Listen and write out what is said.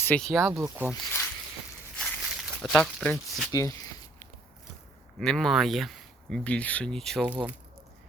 Висить яблуко. А так, в принципі, немає більше нічого.